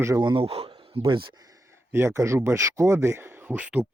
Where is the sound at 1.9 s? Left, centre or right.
Right.